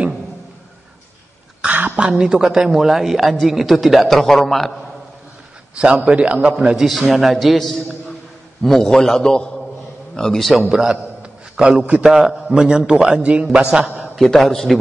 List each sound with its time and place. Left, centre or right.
1.6 s throat clearing: right
2.0 s a man's voice: centre
5.8 s a man's voice: centre
8.6 s a man's voice: centre
10.7 s a sound: centre
11.8 s a man's voice: right
12.1 s a man's voice: centre
14.2 s a man's voice: centre